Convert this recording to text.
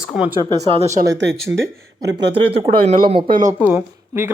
చేసుకోమని చెప్పేసి ఆదేశాలు అయితే ఇచ్చింది. మరి ప్రతి రైతు కూడా ఈ నెల 30 లోపు ఈ.